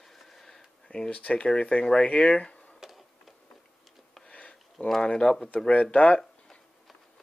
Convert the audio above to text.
And you just take everything right here, line it up with the red dot.